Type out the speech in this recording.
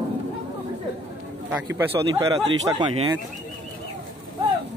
Tá aqui o pessoal da Imperatriz, tá com a gente.